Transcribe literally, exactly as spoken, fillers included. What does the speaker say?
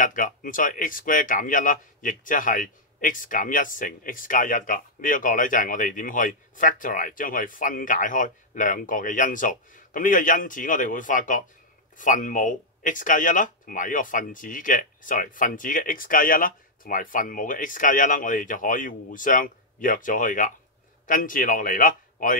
㗎。咁所以 x square 減一啦，亦即係 x 減一乘 x 加一㗎。呢一個咧就係我哋點去 factorize 將佢分解開兩個嘅因數。咁呢個因子我哋會發覺分母 x 加一啦，同埋呢個分子嘅 sorry 分子嘅 x 加一啦，同埋分母嘅 x 加一啦，我哋就可以互相約咗佢㗎。跟住落嚟啦，我哋。